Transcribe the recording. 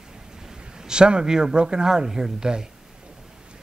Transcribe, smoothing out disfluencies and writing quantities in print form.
Some of you are brokenhearted here today.